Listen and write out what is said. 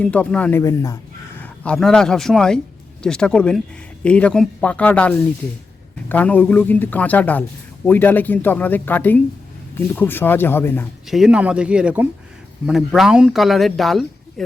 কিন্তু আপনারা নেবেন না। আপনারা সবসময় চেষ্টা করবেন এই রকম পাকা ডাল নিতে, কারণ ওইগুলো কিন্তু কাঁচা ডাল, ওই ডালে কিন্তু আপনাদের কাটিং কিন্তু খুব সহজে হবে না। সেই জন্য আমাদেরকে এরকম মানে ব্রাউন কালারের ডাল।